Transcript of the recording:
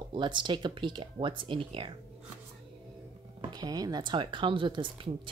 Let's take a peek at what's in here. Okay, and that's how it comes with this pink